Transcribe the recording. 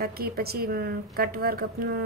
બાકી પછી કટવર્ક આપનું.